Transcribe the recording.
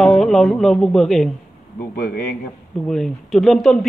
เราบุกเบิกเอง บุกเบิกเองครับ บุกเบิกเอง จุดเริ่มต้น